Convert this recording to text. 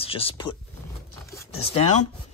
Let's just put this down.